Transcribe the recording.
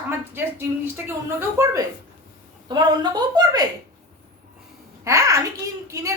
আমার যে জিনিসটা কি অন্য কেউ করবে? তোমার অন্য বউ পড়বে? হ্যাঁ, আমি কিনে।